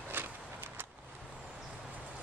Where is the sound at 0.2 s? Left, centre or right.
Right.